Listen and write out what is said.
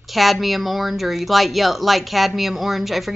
cadmium orange or light yellow, light cadmium orange. I forget.